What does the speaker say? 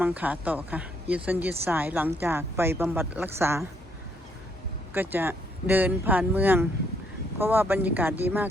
มังขาต่อค่ะ ยืดเส้นยืดสายหลังจากไปบำบัดรักษา ก็จะเดินผ่านเมือง เพราะว่าบรรยากาศดีมาก